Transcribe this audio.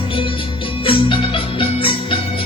(no speech)